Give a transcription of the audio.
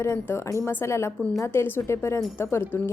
आणि मसाल्याला पुन्हा तेल सुटेपर्यंत परतून.